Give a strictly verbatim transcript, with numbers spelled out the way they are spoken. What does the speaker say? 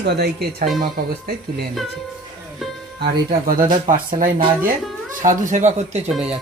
গদাইকে ছাইমাখ অবস্থায় তুলে এনেছে। আর এটা গদাধর পাঠশালায় না দিয়ে সাধু সেবা করতে চলে যাচ্ছে।